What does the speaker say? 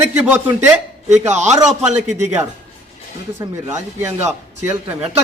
వెనక్కి పోతుంటే ఇక ఆరోపణలకి దిగారు. అందుకోసం మీరు రాజకీయంగా చీలటం ఎట్లా?